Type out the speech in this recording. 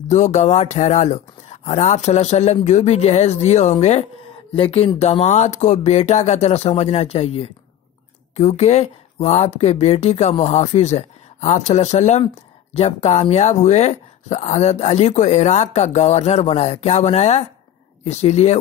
दो गवाह ठहरा लो। और आप सल्लल्लाहु अलैहि वसल्लम जो भी जहेज़ दिए होंगे, लेकिन दामाद को बेटा का तरह समझना चाहिए, क्योंकि वह आपके बेटी का मुहाफिज़ है। आप सल्लल्लाहु अलैहि वसल्लम जब कामयाब हुए तो हज़रत अली को इराक़ का गवर्नर बनाया। क्या बनाया? इसीलिए।